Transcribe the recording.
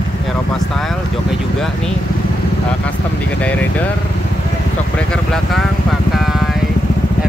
Eropa style, joknya juga nih custom di kedai Rider. Shock breaker belakang pakai.